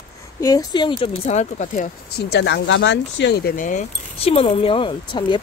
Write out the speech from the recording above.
예, 수영이 좀 이상할 것 같아요. 진짜 난감한 수영이 되네. 심어 놓으면 참.